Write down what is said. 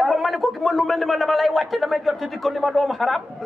Ma ne ko man nu mel ni ma dama lay wàcce, damay jot di ko ni ma doomu xaraam.